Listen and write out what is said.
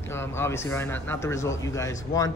Obviously, Ryan, not the result you guys want.